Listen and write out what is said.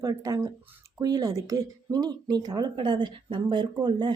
பட்டாங்க. குயில் அதுக்கு, மினி நீ கவலைப்படாத, நம்ம இருக்கோம்ல.